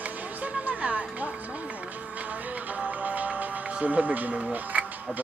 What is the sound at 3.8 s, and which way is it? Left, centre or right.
Music, right.